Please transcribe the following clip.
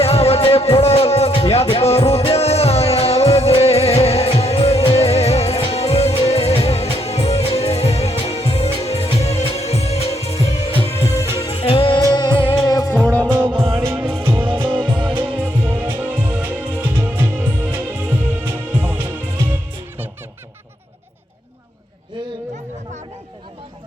આવજે ખોડલ, યાદ કરું ત્યાં આવજે. એ ખોડલ માળી, ખોડલ માળી, ખોડલ.